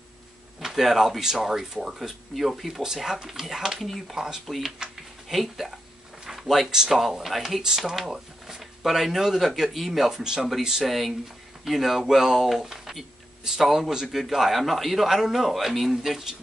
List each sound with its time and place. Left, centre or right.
0.6 s speech: centre
6.2 s a sound: centre
6.7 s speech: centre
7.6 s speech: centre
10.9 s speech: centre